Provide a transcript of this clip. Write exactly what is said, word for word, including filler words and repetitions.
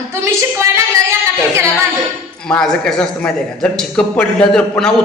तुम्ही शिकवायला लागला एका ठिक्याला बांधून. माझं कसं असतं माहिती आहे का, जर ठिकं पडलं तर पुन्हा.